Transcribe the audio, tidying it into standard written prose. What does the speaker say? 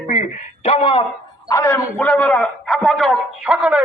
জামাত, আলেম উলেমারা, হেফাজত সকলে।